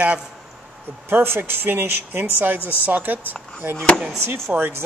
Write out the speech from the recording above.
Have a perfect finish inside the socket, and you can see, for example,